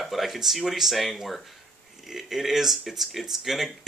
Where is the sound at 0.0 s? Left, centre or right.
Centre.